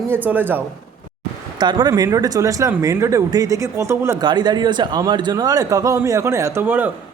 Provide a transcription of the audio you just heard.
নিয়ে চলে যাও। তারপরে মেন রোডে চলে আসলাম। মেন রোডে উঠেই দেখি কতগুলো গাড়ি দাঁড়িয়ে রয়েছে আমার জন্য। আরে কাকা, আমি এখন এত বড়।